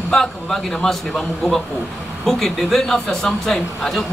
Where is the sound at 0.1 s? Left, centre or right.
Centre.